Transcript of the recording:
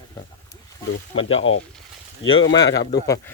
ครับดูมันจะออกเยอะมากครับดู